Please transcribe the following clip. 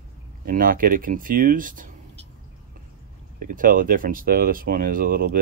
and not get it confused. You can tell the difference though. This one is a little bit